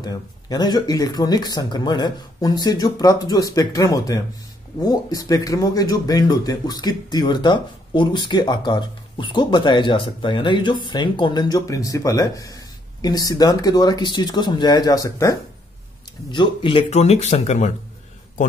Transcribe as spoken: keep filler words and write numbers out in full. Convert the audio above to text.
हैं, यानी जो इलेक्ट्रॉनिक संक्रमण है उनसे जो प्राप्त जो स्पेक्ट्रम होते हैं वो स्पेक्ट्रमों के जो बैंड होते हैं उसकी तीव्रता और उसके आकार उसको बताया जा सकता है। यानी ये जो फ्रैंक कॉन्डन जो प्रिंसिपल है, इन सिद्धांत के द्वारा किस चीज को समझाया जा सकता है, जो इलेक्ट्रॉनिक संक्रमण।